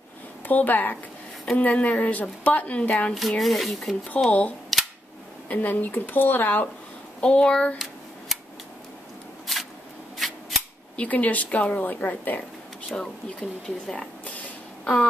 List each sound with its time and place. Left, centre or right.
0.5 s a woman's voice: left
3.2 s rub: centre
4.3 s a woman's voice: left
5.5 s a woman's voice: left
7.2 s a woman's voice: left
8.3 s scissors: centre
9.5 s a sound: centre
10.1 s scissors: centre
11.0 s a woman's voice: left
12.9 s speech: centre